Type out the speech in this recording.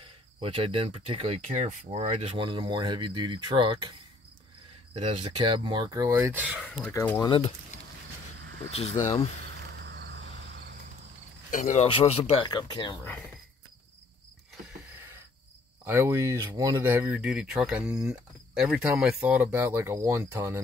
which I didn't particularly care for. I just wanted a more heavy-duty truck. It has the cab marker lights like I wanted, which is them. And it also has the backup camera. I always wanted a heavier duty truck, and every time I thought about like a 1-ton, and